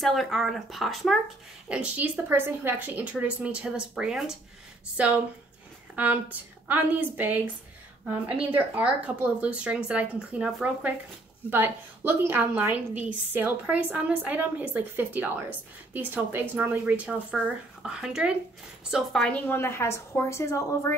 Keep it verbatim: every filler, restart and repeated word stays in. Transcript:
Seller on Poshmark, and she's the person who actually introduced me to this brand. So um, on these bags, um, I mean, there are a couple of loose strings that I can clean up real quick, but looking online, the sale price on this item is like fifty dollars. These tote bags normally retail for a hundred dollars. So finding one that has horses all over